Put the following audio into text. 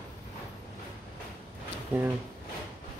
Yeah.